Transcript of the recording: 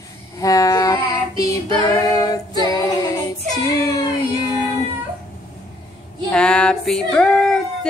Happy birthday to you. Happy birthday.